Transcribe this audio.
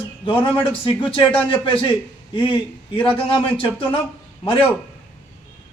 గవర్నమెంట్కు సిగ్గు చేయటం అని చెప్పేసి ఈ రకంగా మేము చెప్తున్నాం. మరియు.